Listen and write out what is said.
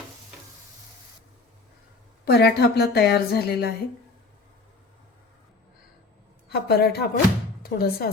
पराठा आपला तयार झालेला आहे. हा पराठा आपण थोडासा.